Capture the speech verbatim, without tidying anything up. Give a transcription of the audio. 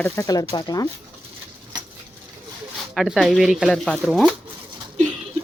அடுத்த கலர் பார்க்கலாம். அடுத்த ஐவேரி கலர் பார்த்துருவோம்.